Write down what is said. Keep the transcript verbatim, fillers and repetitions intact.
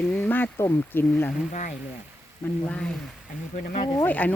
มาต้มกินเหรอ มันไหวแล้ว มันว่าย อันนี้เพิ่นเอามา โอ้ยอนุ